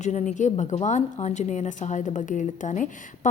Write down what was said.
ಅರ್ಜುನನಿಗೆ ಭಗವಾನ್ ಆಂಜನೇಯನ ಸಹಾಯದ ಬಗ್ಗೆ ಹೇಳುತ್ತಾನೆ.